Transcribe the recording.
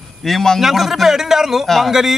ഈ ഞങ്ങൾക്ക് പേടിണ്ടായിരുന്നു മംഗലി.